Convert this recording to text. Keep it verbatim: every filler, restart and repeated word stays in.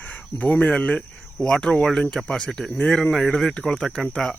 ಭೂಮಿಯಲ್ಲಿ water holding capacity, ನೀರನ್ನು ಹಿಡಿದಿಟ್ಕೊಳ್ತಕ್ಕಂಥ.